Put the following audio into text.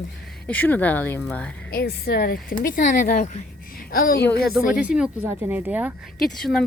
E şunu da alayım bari. Israr ettim. Bir tane daha koy. Alalım Yok ya, kasayı. domatesim yoktu zaten evde ya. Getir şundan.